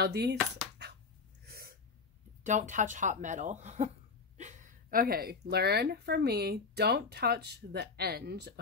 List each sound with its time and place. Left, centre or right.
0.0 s speech: right
0.8 s a sound: right
1.4 s sneeze: right
2.4 s speech: right